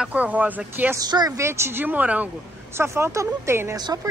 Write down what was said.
A cor rosa, que é sorvete de morango. Só falta não ter, né? Só por